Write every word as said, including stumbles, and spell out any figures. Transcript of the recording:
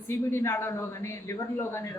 CBD నాళంలో కానీ లివర్లో కానీ.